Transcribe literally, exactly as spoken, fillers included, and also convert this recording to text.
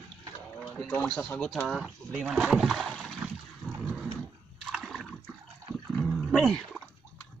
Ito ang sasagot sa problema natin.